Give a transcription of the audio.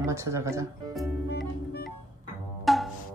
엄마 찾아가자.